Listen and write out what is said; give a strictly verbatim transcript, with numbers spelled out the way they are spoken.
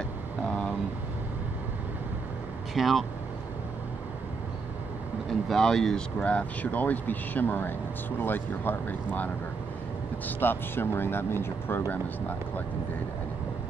Um, count and values graph should always be shimmering. It's sort of like your heart rate monitor. If it stops shimmering, that means your program is not collecting data anymore.